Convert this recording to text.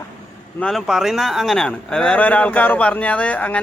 എന്നാലും പറയുന്ന അങ്ങനെയാണ്. വേറെ ഒരാൾക്കാർ പറഞ്ഞത് അങ്ങനെ.